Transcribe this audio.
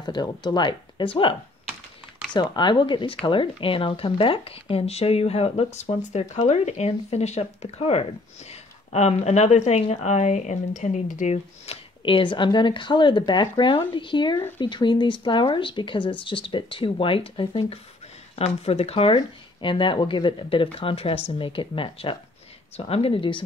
Daffodil Delight as well. So I will get these colored and I'll come back and show you how it looks once they're colored and finish up the card. Another thing I am intending to do is I'm going to color the background here between these flowers because it's just a bit too white, I think, for the card, and that will give it a bit of contrast and make it match up. So I'm going to do some